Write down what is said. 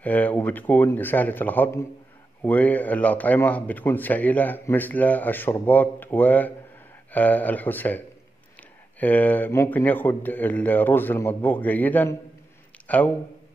وبتكون سهلة الهضم، والأطعمة بتكون سائلة مثل الشربات والحساء. ممكن ياخد الرز المطبوخ جيدا أو.